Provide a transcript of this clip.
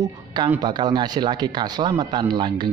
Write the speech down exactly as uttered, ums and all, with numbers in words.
kang bakal ngasilake kaslametan langgeng.